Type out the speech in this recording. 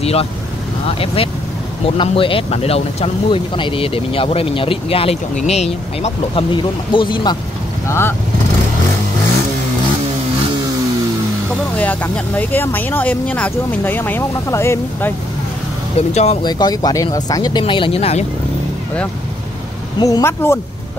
Gì rồi? Đó, FZ 150S bản đời đầu này, 150. Nhưng con này thì để mình vô đây mình rịn ga lên cho mọi người nghe nhé. Máy móc đổ thầm thì luôn, bô zin mà. Đó. Không biết mọi người cảm nhận thấy cái máy nó êm như nào chứ mình thấy máy móc nó khá là êm nhé. Đây, để mình cho mọi người coi cái quả đèn sáng nhất đêm nay là như nào nhé. Thấy không? Mù mắt luôn.